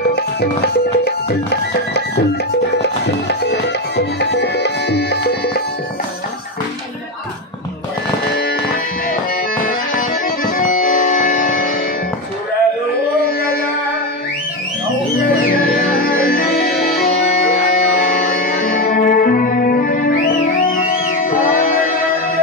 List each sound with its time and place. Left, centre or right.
0.1 s music: left
9.7 s music: left
15.2 s music: left